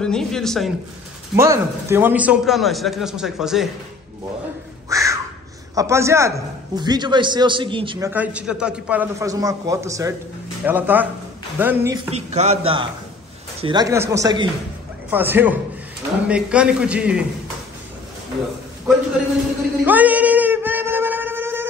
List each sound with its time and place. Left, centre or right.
0.0 s a man's voice: centre
1.3 s a man's voice: centre
4.8 s crow: centre
5.8 s a man's voice: centre
8.1 s a man's voice: centre
12.1 s a man's voice: right; by 17.3 s centre
19.8 s a sound: centre